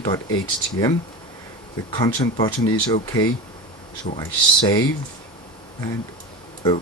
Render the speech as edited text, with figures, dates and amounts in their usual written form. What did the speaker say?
.htm. The content button is okay, so I save and